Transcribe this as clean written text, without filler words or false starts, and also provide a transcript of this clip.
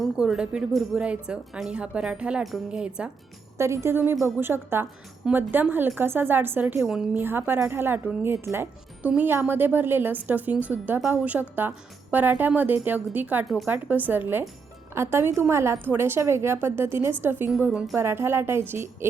कोरडं पीठ भुरभुरायचं आणि हा पराठा लाटून घ्यायचा. तर इथे तुम्ही बघू शकता, मध्यम हलकासा जाडसर ठेवून मी हा पराठा लाटून घेतलाय. तुम्ही यामध्ये भरलेलं स्टफिंगसुद्धा पाहू शकता, पराठ्यामध्ये ते अगदी काठोकाठ पसरलंय. आता मी तुम्हाला थोड्याशा वेगळ्या पद्धतीने स्टफिंग भरून पराठा लाटायची.